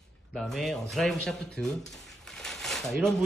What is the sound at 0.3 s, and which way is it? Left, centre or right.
Speech, centre.